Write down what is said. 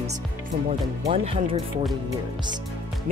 For more than 140 years.